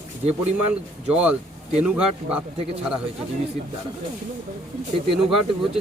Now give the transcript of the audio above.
যে পরিমাণ জল তেনুঘাট বাঁধ থেকে ছাড়া হয়েছে ডিবিসির দ্বারা, সেই তেনুঘাট হচ্ছে